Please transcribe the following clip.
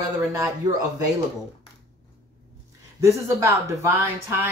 Whether or not you're available. This is about divine timing.